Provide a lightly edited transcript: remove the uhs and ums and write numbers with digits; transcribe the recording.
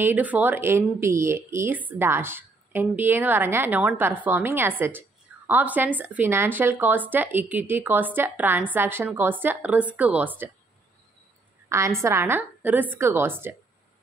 Made for NPA is dash. NPA എന്ന് പറഞ്ഞാൽ non performing asset. Options: financial cost, equity cost, transaction cost, risk cost. ആൻസറാണ് risk cost.